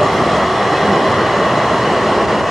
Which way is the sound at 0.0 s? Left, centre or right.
Centre.